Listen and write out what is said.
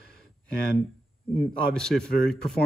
And obviously, if very performance.